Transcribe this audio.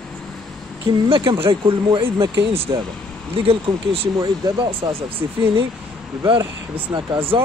كما كان بغى يكون الموعد ما كاينش دابا. اللي قال لكم كاين شي موعد دابا صافي c'est fini. البارح حبسنا كازا.